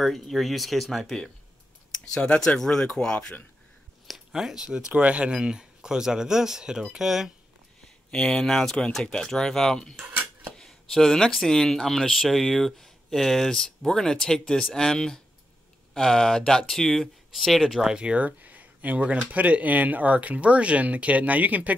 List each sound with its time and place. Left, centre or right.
0.0 s speech: centre
2.2 s speech: left
4.3 s speech: centre
8.1 s speech: centre
17.6 s speech: centre
17.9 s speech: right
18.2 s speech: right